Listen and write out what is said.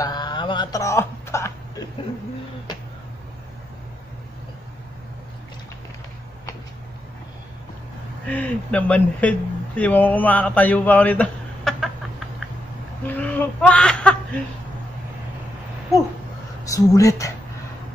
Mga tropa. Namanhead. Di mo ako makakatayo pa ako nito. Sulit.